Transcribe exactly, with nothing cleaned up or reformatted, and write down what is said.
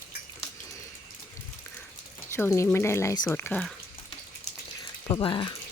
ช่วงนี้ไม่ได้ไลฟ์สดค่ะ เพราะว่า